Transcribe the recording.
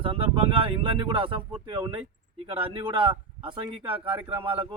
సందర్భంగా ఇండ్లన్నీ కూడా అసంపూర్తిగా ఉన్నాయి. ఇక్కడ అన్నీ కూడా అసాంఘిక కార్యక్రమాలకు.